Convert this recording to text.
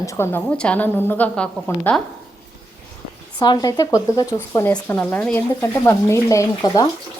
దంచుకుందాము. చాలా నున్నుగా కాకుండా సాల్ట్ అయితే కొద్దిగా చూసుకొని వేసుకున్నాను, ఎందుకంటే మనం నీళ్ళు వేయము కదా.